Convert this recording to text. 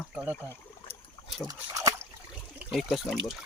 कडक आहे. शाबास. एकच नंबर.